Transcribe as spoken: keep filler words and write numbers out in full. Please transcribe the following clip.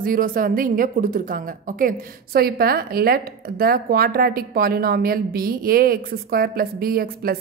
ஜீரோஸை வந்து இங்கே கொடுத்துருக்காங்க. ஓகே, ஸோ இப்போ let the quadratic polynomial be a x square plus b x plus.